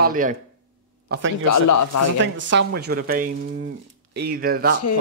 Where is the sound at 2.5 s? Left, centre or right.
Right.